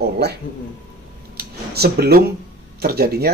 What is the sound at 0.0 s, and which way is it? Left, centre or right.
Speech, right.